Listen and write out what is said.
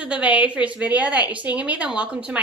Is the very first video that you're seeing of me, then welcome to my